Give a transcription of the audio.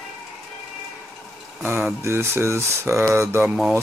This is the mouse.